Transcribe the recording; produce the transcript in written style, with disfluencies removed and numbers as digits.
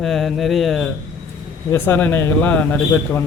நிறைய விசாரணைகள்லாம் நடைபெற்று.